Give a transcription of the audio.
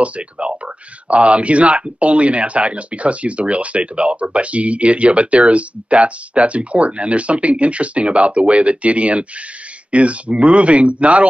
Estate developer. He's not only an antagonist because he's the real estate developer, but that's important. And there's something interesting about the way that Didion is moving not